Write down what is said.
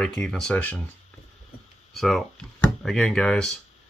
Break-even session. So again, guys,